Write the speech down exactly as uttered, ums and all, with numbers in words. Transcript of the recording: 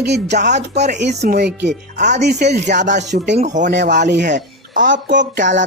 कि जहाज पर इस मूवी की आधी से ज्यादा शूटिंग होने वाली है। आपको क्या लगता?